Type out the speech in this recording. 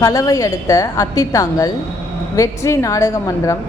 கலவை அடுத்த அத்தித்தாங்கல் வெற்றி நாடக மன்றம்.